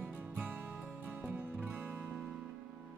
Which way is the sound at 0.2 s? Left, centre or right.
Right.